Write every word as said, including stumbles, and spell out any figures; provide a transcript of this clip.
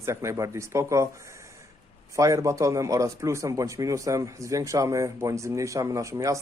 Jak najbardziej spoko. Fire buttonem oraz plusem bądź minusem zwiększamy bądź zmniejszamy naszą jasność.